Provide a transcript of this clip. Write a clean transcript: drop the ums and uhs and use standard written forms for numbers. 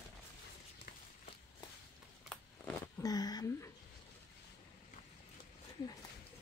งาม